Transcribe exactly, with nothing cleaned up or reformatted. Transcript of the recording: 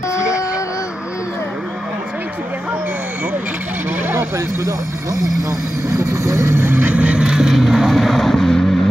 Non, non, non, pas les Skoda. Non, non.